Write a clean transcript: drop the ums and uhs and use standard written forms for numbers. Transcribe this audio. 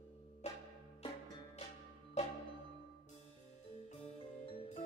(no speech)